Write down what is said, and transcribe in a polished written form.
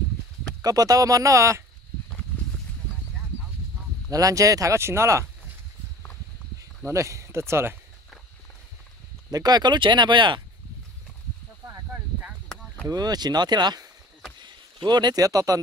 Koj puas tau ua mov noj? Lawv lag ntshe tham koj tsis noj los? No tuaj txog lawm. Ntawm koj, koj lub tsev na puas yog? Tsis no thiab los? Ua neb txiv tos tos.